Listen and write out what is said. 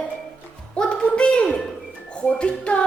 От будильник ходить так.